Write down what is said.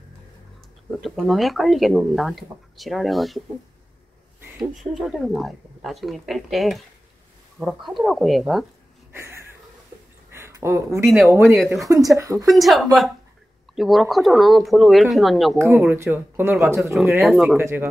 이것도 번호 헷갈리게 놓으면 나한테 막 지랄해가지고 순서대로 놔야 돼. 나중에 뺄 때 뭐라 카더라고 얘가. 우리네 어머니가 그때 혼자만. 이거 뭐라 카잖아. 번호 왜 이렇게 놨냐고. 그건 그렇죠. 번호를 맞춰서 종류를 해놨으니까 제가.